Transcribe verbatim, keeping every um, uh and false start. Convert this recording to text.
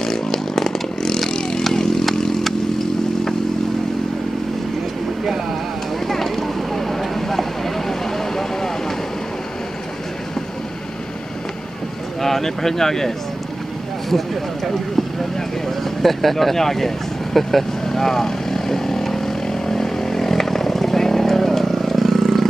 Nah, ini pahitnya guys. Telurnya guys. Nah.